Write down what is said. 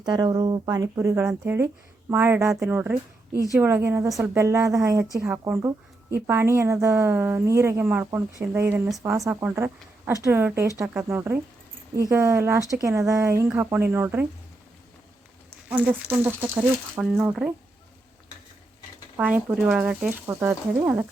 ಅವರು ಪಾನಿಪುರಿಗಳಂಥೇಳಿ ಮಾಡಿಡಾತಿ ನೋಡ್ರಿ. ಈಜಿ ಒಳಗೆ ಏನದ ಸ್ವಲ್ಪ ಬೆಲ್ಲ ಅದ ಹೆಚ್ಚಿಗೆ ಹಾಕ್ಕೊಂಡು ಈ ಪಾನಿ ಏನದ ನೀರಾಗೆ ಮಾಡ್ಕೊಂಡು ಕಿಶಿಂದ ಇದನ್ನು ಸಾಸ್ ಹಾಕೊಂಡ್ರೆ ಅಷ್ಟು ಟೇಸ್ಟ್ ಆಕತ್ ನೋಡ್ರಿ. ಈಗ ಲಾಸ್ಟಿಗೆ ಏನದ ಹಿಂಗೆ ಹಾಕೊಂಡು ನೋಡ್ರಿ, ಒಂದು ಸ್ಪೂನ್ದಷ್ಟು ಕರಿ ಉಪ್ಪು ಹಾಕೊಂಡು ನೋಡ್ರಿ. ಪಾನಿಪುರಿ ಒಳಗೆ ಟೇಸ್ಟ್ ಕೊಡ್ತದೆ ಅಂಥೇಳಿ ಅದಕ್ಕೆ.